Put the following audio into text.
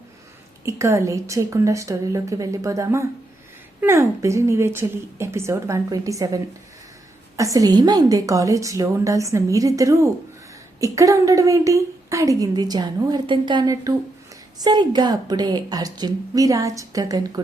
ఇక లేట్ చేయకుండా స్టోరీలోకి వెళ్ళిపోదామా? నా ఊపిరి నీవే చెలి ఎపిసోడ్ 127. అసలు ఏమైందే, కాలేజీలో ఉండాల్సిన మీరిద్దరూ ఇక్కడ ఉండడం ఏంటి? అడిగింది జాను అర్థం కానట్టు. సరిగ్గా అప్పుడే అర్జున్, విరాజ్, గగన్.